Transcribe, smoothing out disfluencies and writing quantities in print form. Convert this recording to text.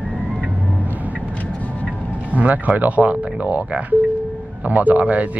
咁咧佢都可能頂到我嘅。咁我就話俾你知。